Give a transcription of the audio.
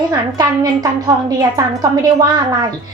หารการเงินการทองดีอาจารย์ก็ไม่ได้ว่าอะไร